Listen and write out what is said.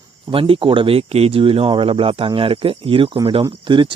வண்டி கூடவே கேஜிவிலும் அவைலபிளாக தாங்க இருக்குது. இருக்கும் இடம் திருச்சி.